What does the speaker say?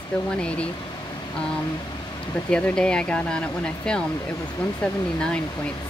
Still 180. But the other day I got on it when I filmed, it was 179.